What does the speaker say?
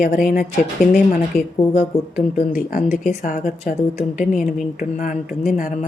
ఎవరైనా చెప్పిందే మనకు ఎక్కువగా గుర్తుంటుంది. అందుకే సాగర్ చదువుతుంటే నేను వింటున్నా అంటుంది నర్మద.